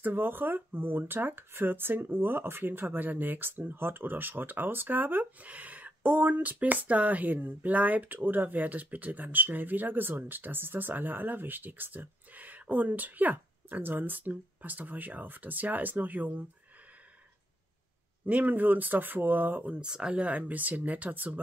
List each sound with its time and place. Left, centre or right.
0.0 s speech: right
18.2 s speech: right